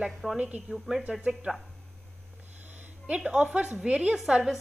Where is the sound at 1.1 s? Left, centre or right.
Right.